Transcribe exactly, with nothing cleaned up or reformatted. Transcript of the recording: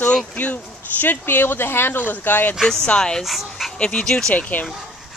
So you should be able to handle a guy at this size if you do take him.